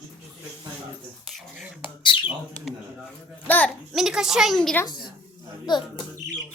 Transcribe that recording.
387. 6000 lira. Dur. Minik aşağı in biraz. Dur.